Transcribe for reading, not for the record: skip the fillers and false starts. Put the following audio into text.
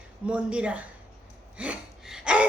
মন্দিরা।